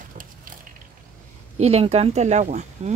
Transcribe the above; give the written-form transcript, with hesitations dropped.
Y le encanta el agua.